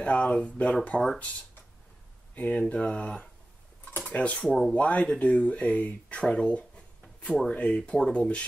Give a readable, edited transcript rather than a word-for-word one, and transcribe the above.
Out of better parts. And as for why to do a treadle for a portable machine.